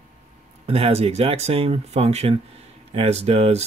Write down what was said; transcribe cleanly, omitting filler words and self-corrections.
And it has the exact same function as does